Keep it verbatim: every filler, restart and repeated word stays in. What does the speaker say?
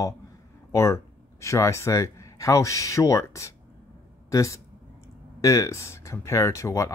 Or should I say, how short this is compared to what